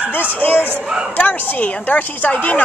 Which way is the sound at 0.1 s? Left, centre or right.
Left.